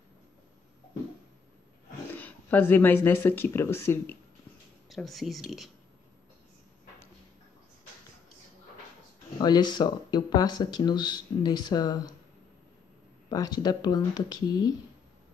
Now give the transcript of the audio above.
Fazer mais nessa aqui pra você ver, pra vocês verem. Olha só, eu passo aqui nessa parte da planta aqui.